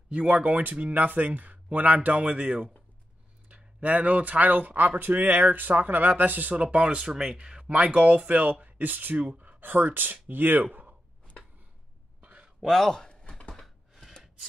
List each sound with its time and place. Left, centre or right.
0.1 s speech: right
6.5 s speech: right
7.0 s speech: centre
7.7 s speech: right
11.4 s a sound: left
12.2 s a sound: right
12.6 s speech: centre
13.1 s typing: left